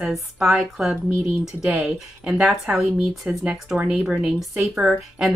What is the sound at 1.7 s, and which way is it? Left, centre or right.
Speech, centre.